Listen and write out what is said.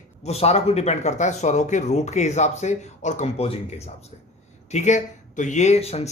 वो सारा कुछ डिपेंड करता है स्वरों के रूट के हिसाब से और कंपोजिंग के हिसाब से। ठीक है, तो ये।